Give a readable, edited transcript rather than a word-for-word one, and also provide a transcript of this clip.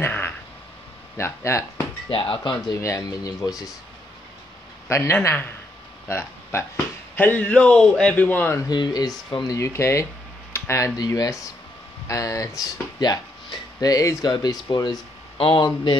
No, yeah, I can't do minion voices. Banana. But hello everyone who is from the UK and the US, and yeah, there is going to be spoilers on.